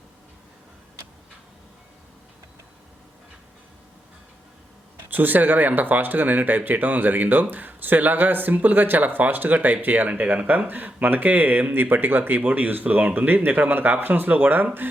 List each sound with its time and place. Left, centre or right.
5.1 s speech: right
12.4 s speech: right